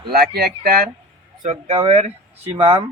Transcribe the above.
Lucky Akter, চকগাঁওয়ের সীমাম।